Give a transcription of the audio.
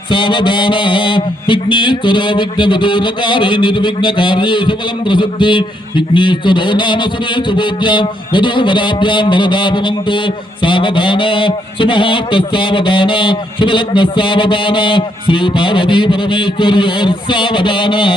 సావధాన. విఘ్నేశ్వరో విఘ్న విదూరకారి నిర్విఘ్న కార్యేషు ఫలం ప్రసిద్ధి. విఘ్నేశ్వరో నామ సురేషు పూజ్య వధూవరాభ్యాం వరదా భవంతు. సావధాన. సుముహూర్త సావధాన. శుభలగ్న సావధాన. శ్రీ పార్వతీ పరమేశ్వర్యోర్ సావధాన.